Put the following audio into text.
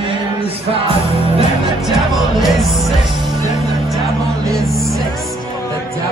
Is five, then the devil is six, then the devil is six. The devil.